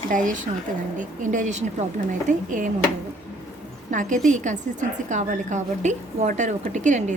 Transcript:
Digestion అవుతుందండి. Indigestion problem అయితే ఏముండదు. నాకైతే ఈ కన్సిస్టెన్సీ కావాలి కాబట్టి వాటర్ 1కి 2.